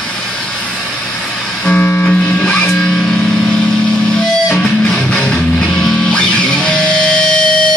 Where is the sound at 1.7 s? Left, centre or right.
Left.